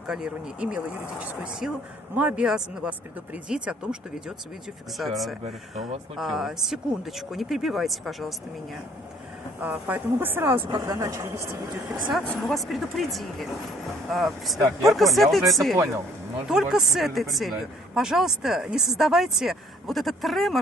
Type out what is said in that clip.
Протоколирование имело юридическую силу, мы обязаны вас предупредить о том, что ведется видеофиксация. Еще раз говорю, что у вас случилось? Секундочку, не перебивайте, пожалуйста, меня. Поэтому мы сразу, когда начали вести видеофиксацию, мы вас предупредили. Так, только с этой целью. Понял. Только с этой целью. Пожалуйста, не создавайте вот этот тремор.